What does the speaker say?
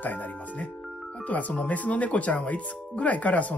ターになりますね。あとはそのメスの猫ちゃんはいつぐらいからそ